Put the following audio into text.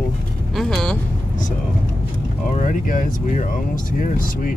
So, alrighty guys, we are almost here. Sweet.